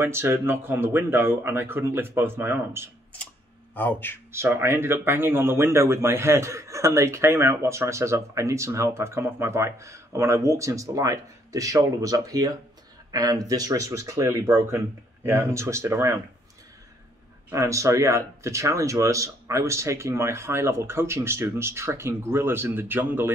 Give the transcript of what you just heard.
Went to knock on the window and I couldn't lift both my arms. Ouch. So I ended up banging on the window with my head and they came out. What's wrong? I says, I need some help. I've come off my bike. And when I walked into the light, this shoulder was up here and this wrist was clearly broken, and twisted around. And so, yeah, the challenge was I was taking my high-level coaching students trekking gorillas in the jungle.